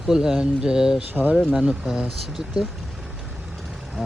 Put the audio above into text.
Poland শহরে ম্যানুকা সিটিতে।